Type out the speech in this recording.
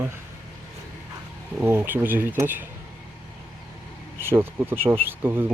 Nie wiem, czy będzie widać. W środku to trzeba wszystko.